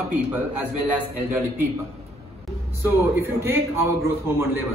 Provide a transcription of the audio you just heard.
People as well as elderly people. So if you take our growth hormone level.